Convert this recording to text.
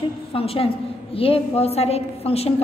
Functions, ये बहुत सारे फंक्शन।